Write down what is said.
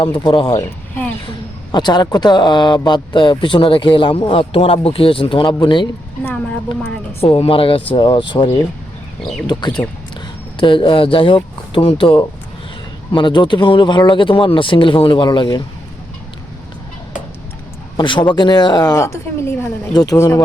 তো পড়া হয়? হ্যাঁ, পড়ি। আচ্ছা, আরেক কথা বাদ পিছনে রেখে এলাম। তোমার আব্বু কি হয়েছেন? তোমার আব্বু নেই? না, আমার আব্বু মারা গেছে। ও, মারা গেছে, সরি, দুঃখিত। তো যাই হোক, তুমি তো মানে যৌথ ফ্যামিলি ভালো লাগে তোমার না সিঙ্গেল ফ্যামিলি ভালো লাগে? মানে সবাইকে নিয়ে? যৌথ ফ্যামিলি ভালো লাগে। যৌথ ফ্যামিলি।